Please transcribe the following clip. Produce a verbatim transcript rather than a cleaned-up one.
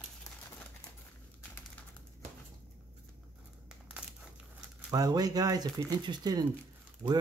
By the way, guys, if you're interested in where